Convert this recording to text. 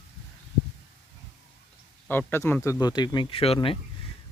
पावटाच म्हणतात बहुतेक, मी शुअर नाही.